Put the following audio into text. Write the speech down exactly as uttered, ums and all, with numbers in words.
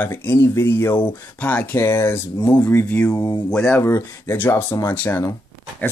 For any video, podcast, movie review, whatever that drops on my channel. As